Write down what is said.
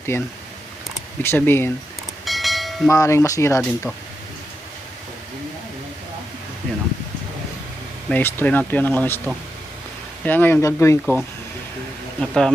Yan. Ibig sabihin, maaaring masira din to. Yan o. May history na to yan ng langis to. Kaya ngayon gagawin ko at